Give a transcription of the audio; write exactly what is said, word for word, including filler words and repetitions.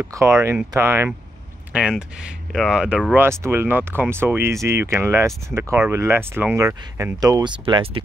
Car in time, and uh, the rust will not come so easy. You can last, the car will last longer, and those plastic